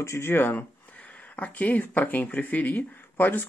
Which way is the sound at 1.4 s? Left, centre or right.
Left.